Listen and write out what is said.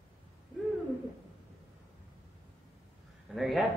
And there you have it.